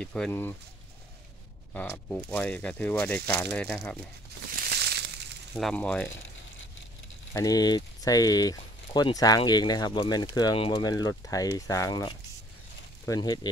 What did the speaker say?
เพิ่นปลูกอ้อยก็ถือว่าได้การเลยนะครับ ลำอ้อย อันนี้ใช้คนสางเองนะครับ บ่แม่นเครื่อง บ่แม่นรถไถสางเนาะ เพิ่นเฮ็ดเอง